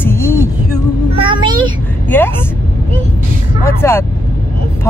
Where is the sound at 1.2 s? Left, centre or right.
Centre.